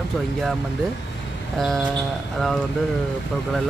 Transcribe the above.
So இங்கே தான் வந்து அதாவது வந்து பொருட்கள் எல்லாம்.